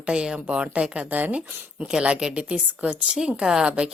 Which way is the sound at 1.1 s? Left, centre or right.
Right.